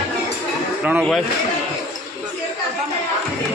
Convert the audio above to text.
Pranavbhai.